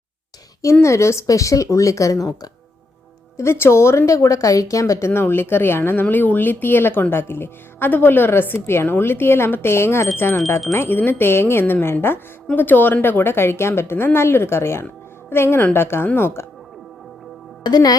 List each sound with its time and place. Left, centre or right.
0.6 s speech: left
3.3 s a woman's voice: left
17.6 s speech: left